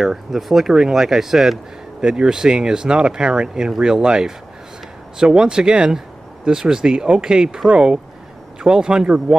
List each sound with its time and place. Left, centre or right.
0.0 s speech: centre